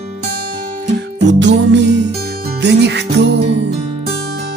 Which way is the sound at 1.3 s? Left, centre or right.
Right.